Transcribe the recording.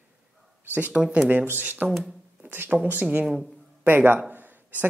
Vocês estão entendendo? Vocês estão conseguindo pegar. Isso.